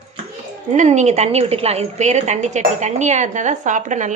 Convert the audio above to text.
இன்னும் நீங்கள் தண்ணி விட்டுக்கலாம். இதுக்கு பேர் தண்ணி சட்னி. தண்ணியாக இருந்தால் தான் சாப்பிட நல்லா.